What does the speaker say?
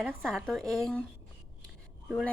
รักษาตัวเอง ดูแล